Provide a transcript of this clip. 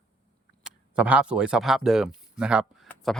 สภาพสวยสภาพเดิมนะครับสภาพ